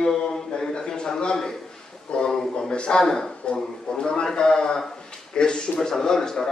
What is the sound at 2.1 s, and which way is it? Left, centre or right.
Speech, left.